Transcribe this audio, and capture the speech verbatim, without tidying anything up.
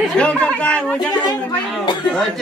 एउटा।